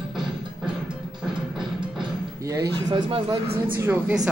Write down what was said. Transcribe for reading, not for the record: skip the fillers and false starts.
E aí a gente faz umas livezinhas desse jogo, quem sabe?